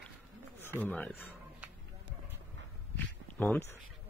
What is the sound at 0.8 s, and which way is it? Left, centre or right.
Speech, centre.